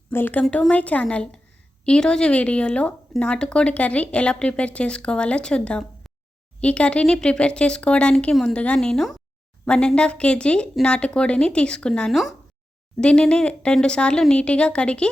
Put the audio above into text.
Welcome to my channel. ఈరోజు వీడియోలో నాటుకోడి కర్రీ ఎలా ప్రిపేర్ చేసుకోవాలో చూద్దాం. ఈ కర్రీని ప్రిపేర్ చేసుకోవడానికి ముందుగా నేను 1.5 కేజీ నాటుకోడిని తీసుకున్నాను. దీనిని 2 సార్లు నీట్గా కడిగి.